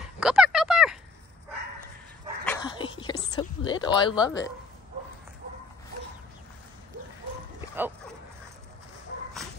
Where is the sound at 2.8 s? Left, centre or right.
Centre.